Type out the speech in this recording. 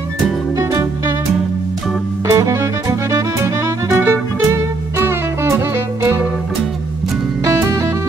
(no speech)